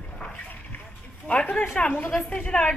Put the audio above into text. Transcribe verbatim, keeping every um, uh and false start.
Arkadaşlar, Muğla Gazeteciler